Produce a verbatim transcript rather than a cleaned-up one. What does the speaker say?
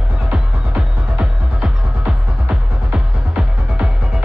(no speech)